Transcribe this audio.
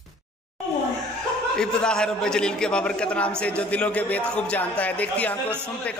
इब्तिदा है रब्बे जलील के बाबरकत नाम से, जो दिलों के भेद खूब जानता है, देखती आंखों सुनते।